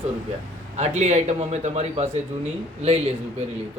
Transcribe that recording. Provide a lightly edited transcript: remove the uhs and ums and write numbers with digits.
રૂપિયા. આટલી આઈટમ અમે તમારી પાસે જૂની લઈ લઈશું પહેરેલી.